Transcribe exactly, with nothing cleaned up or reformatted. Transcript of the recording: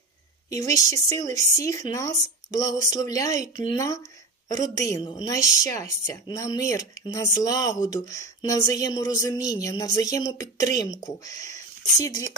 І вищі сили всіх нас благословляють на родину, на щастя, на мир, на злагоду, на взаєморозуміння, на взаємопідтримку. Ці дві